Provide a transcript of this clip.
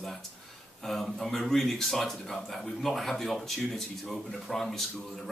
That. And we're really excited about that. We've not had the opportunity to open a primary school in a